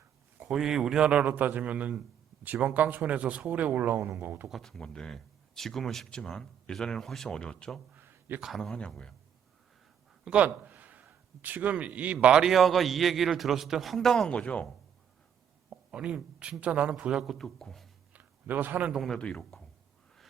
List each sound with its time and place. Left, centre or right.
0.4 s speech: centre
1.0 s a man's voice: right
4.4 s a man's voice: centre
7.9 s a sound: right
10.2 s a man's voice: centre
10.7 s a sound: right
12.1 s speech: centre
12.5 s a man's voice: centre
14.3 s speech: centre
15.7 s a man's voice: centre
17.2 s a man's voice: centre
18.1 s a sound: right
18.9 s a man's voice: centre